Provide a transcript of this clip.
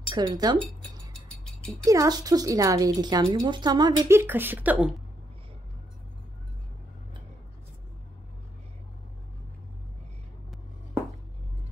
Kırdım. Biraz tuz ilave edeceğim yumurtama ve bir kaşık da un.